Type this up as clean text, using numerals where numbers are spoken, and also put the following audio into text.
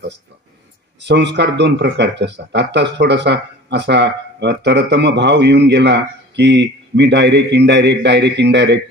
असतं. संस्कार दोन प्रकारचे असतात. आत्ताच थोडासा असा तरतम भाव येऊन गेला की मी direct, indirect, direct, indirect.